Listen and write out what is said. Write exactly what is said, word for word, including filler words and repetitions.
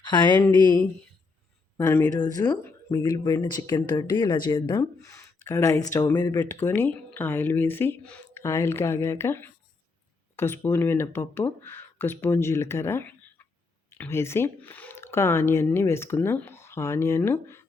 Hi అండి, మనం ఈరోజు మిగిలిపోయిన చికెన్ తోటి ఇలా చేద్దాం. కడాయి స్టవ్ మీద పెట్టుకొని ఆయిల్ వేసి, ఆయిల్ కాగాక ఒక స్పూన్ మినపప్పు, ఒక స్పూన్ జీలకర్ర వేసి ఒక ఆనియన్ని వేసుకుందాం. ఆనియన్.